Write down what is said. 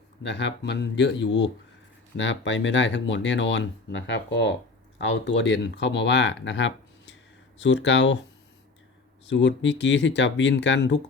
นะครับ มันเยอะอยู่ นะครับไปไม่ได้ทั้งหมดแน่นอนนะครับ ก็เอาตัวเด่นเข้ามาว่านะครับ สูตรเก่า สูตรมิกีที่จับวินกันทุก